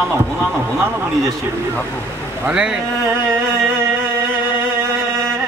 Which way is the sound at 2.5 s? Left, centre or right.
Centre.